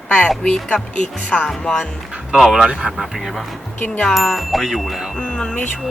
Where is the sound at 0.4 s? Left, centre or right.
Left.